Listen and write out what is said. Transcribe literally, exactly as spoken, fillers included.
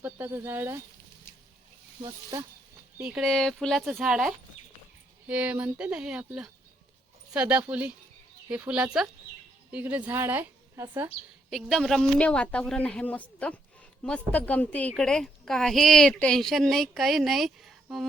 पत्ताचं झाड आहे मस्त. इकडे फुलाचं झाड आहे. हे म्हणते ना, हे आपलं सदाफुली, हे फुलाचं इकडे झाड आहे. असं एकदम रम्य वातावरण आहे. मस्त मस्त गमते इकडे, काही टेन्शन नाही, काही नाही.